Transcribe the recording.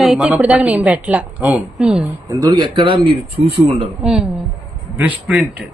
అయితే ఇప్పుడు దాకా నేను పెట్టలా. అవును, ఎంతవరకు ఎక్కడా మీరు చూసి ఉండరు. Brush printed.